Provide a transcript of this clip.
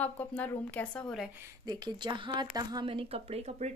आपको अपना रूम कैसा हो रहा है। देखिए जहाँ तहाँ मैंने कपड़े कपड़े।